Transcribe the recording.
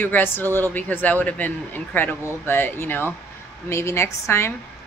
Regrets it a little because that would have been incredible, but you know, maybe next time.